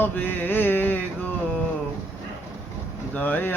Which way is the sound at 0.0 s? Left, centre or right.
Left.